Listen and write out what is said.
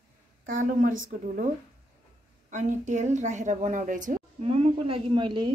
कालो मरिचको धुलो अनि तेल राखेर बनाउँदैछु। मोमोको लागि मैले।